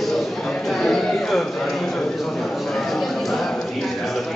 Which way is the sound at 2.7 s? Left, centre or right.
Centre.